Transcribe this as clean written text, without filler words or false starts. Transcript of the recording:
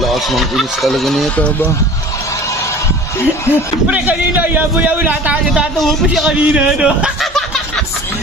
Lakas ng inis talaga nito ba? Pre, kanina, yabo-yabo, natatawa pa siya kanina, no?